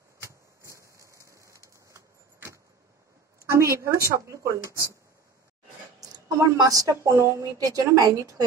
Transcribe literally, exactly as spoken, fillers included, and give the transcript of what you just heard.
আমি এইভাবে সবগুলো করে নিচ্ছি। আমার মাছটা পনেরো মিনিটের জন্য ম্যারিনেট হয়ে।